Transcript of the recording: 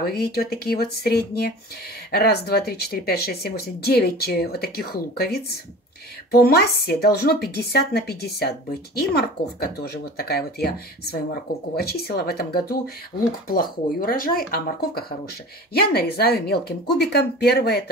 Вы видите, вот такие вот средние. Раз, два, три, четыре, пять, шесть, семь, восемь, девять вот таких луковиц. По массе должно 50 на 50 быть. И морковка тоже вот такая вот. Я свою морковку очистила. В этом году лук плохой урожай, а морковка хорошая. Я нарезаю мелким кубиком. Первое это